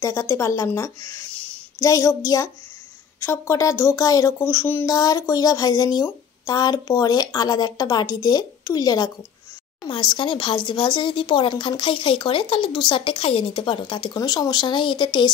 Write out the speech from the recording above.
দেখাতে পারলাম না। যাই হোক গিয়া সব কটা ধোকা এরকম সুন্দর কইরা ভাইজা নিও, তারপরে আলাদা একটা বাটিতে তুইলে রাখো। মাঝখানে ভাজতে ভাজতে যদি পরান খান খাই খাই করে তাহলে দু চারটে খাইয়ে নিতে পারো, তাতে কোনো সমস্যা নাই, এতে টেস্ট।